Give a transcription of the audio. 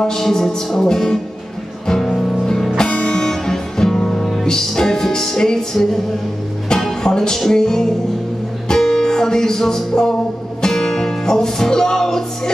Washes it away. We stare fixated on a dream that leaves us both floating.